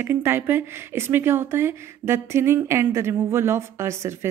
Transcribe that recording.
Second type है, इसमें क्या होता है, the thinning and the removal of earth surface.